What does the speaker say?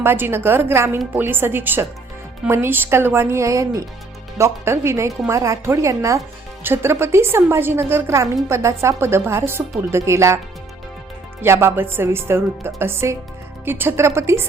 संभाजीनगर ग्रामीण पोलीस अधीक्षक मनीष कलवानिया यांनी डॉक्टर विनयकुमार राठोड यांना छत्रपती संभाजीनगर ग्रामीण पदाचा पदभार सुपूर्द केला. याबाबत सविस्तर वृत्त असे की छत्रपती.